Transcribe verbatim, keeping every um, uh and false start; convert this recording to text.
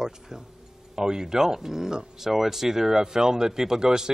Film. Oh, you don't? No. So it's either a film that people go see.